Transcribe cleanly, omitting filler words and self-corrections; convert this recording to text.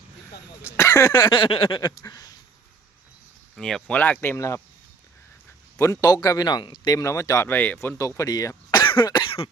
เนี่ยหัวลากเต็มแล้วครับ ฝนตกครับพี่น้องเต็มแล้วมาจอดไว้ฝนตกพอดีครับ